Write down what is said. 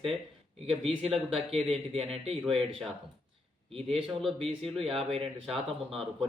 ఇక బీసీలకు దక్కేది ఏంటిది అని అంటే 27%. ఈ దేశంలో బీసీలు 52% ఉన్నారు. కొన్ని.